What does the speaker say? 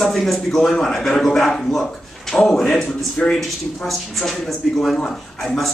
Something must be going on. I better go back and look. Oh, it ends with this very interesting question. Something must be going on. I must